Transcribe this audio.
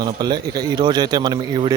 మదనపల్లె. ఇక ఈ రోజు అయితే మనం ఈ వీడియో.